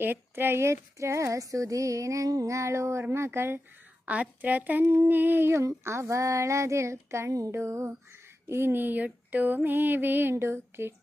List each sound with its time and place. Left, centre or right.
0.0 s speech: right
4.0 s a woman's voice: right
5.8 s speech: right
8.4 s speech: right